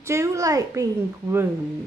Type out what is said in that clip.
Do like being groomed.